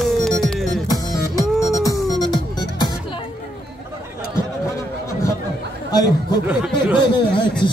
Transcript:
Ai,